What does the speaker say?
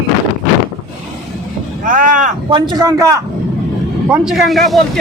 हाँ, पंचगंगा, पंचगंगा बोलते.